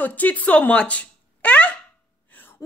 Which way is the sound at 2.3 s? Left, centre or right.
Left.